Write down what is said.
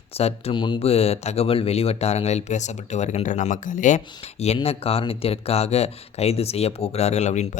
சற்று முன்பு தகவல் வெளிவட்டாரங்களில் பேசப்பட்டு வருகின்ற மக்களே, என்ன காரணத்திற்காக கைது செய்ய போகிறார்கள் அப்படின்னு.